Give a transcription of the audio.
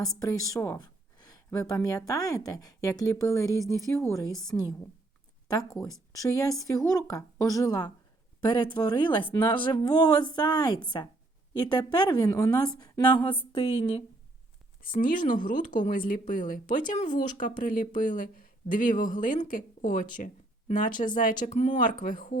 Прийшов. Ви пам'ятаєте, як ліпили різні фігури із снігу? Так ось, чиясь фігурка ожила, перетворилась на живого зайця. І тепер він у нас на гостині. Сніжну грудку ми зліпили, потім вушка приліпили, дві вуглинки – очі, наче зайчик моркви.